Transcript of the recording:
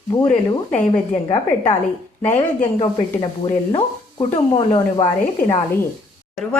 బూరెలు నైవేద్యంగా పెట్టాలి. నైవేద్యంగా పెట్టిన బూరెలను కుటుంబంలోని వారే తినాలి.